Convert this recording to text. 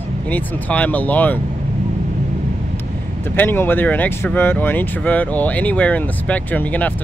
You need some time alone. Depending on whether you're an extrovert or an introvert or anywhere in the spectrum, you're gonna have to